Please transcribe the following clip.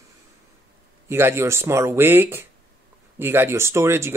You got your SmartAwake. You got your storage. You